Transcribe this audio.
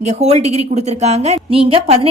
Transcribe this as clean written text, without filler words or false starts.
இங்க whole degree கொடுத்திருக்காங்க. நீங்க 15.